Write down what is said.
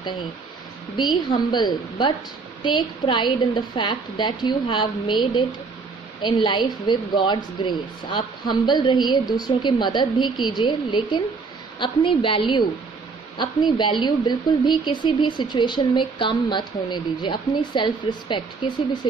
कहीं। Be humble but take pride in the fact that you have made it in life with God's grace. आप humble रहिए, दूसरों की मदद भी कीजिए, लेकिन अपनी वैल्यू बिल्कुल भी किसी भी सिचुएशन में कम मत होने दीजिए। अपनी सेल्फ रिस्पेक्ट किसी भी।